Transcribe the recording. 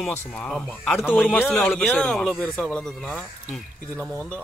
மாசமா? ஆமா. அடுத்த ஒரு மாசத்துல அவ்வளவு பெருசா ஏன் அவ்வளோ பெருசாக வளர்ந்ததுன்னா, இது நம்ம வந்து